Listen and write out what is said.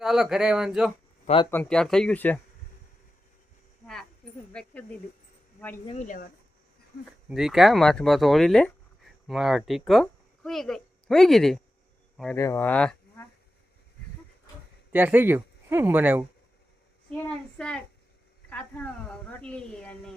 ચાલો ઘરે આવવાનું, જો ભાત પણ તૈયાર થઈ ગયું છે. હા, ટિફિન પેક કરી દીધું, વાડી જમી લેવાનું. દીકા માથું બાથું ઓળી લે, મારો ટીકો. ખુઈ ગઈ. હોઈ ગઈ હતી. અરે વાહ, તૈયાર થઈ ગયું. શું બનાવ્યું? શીણાનું શાક, કાથણ, રોટલી અને.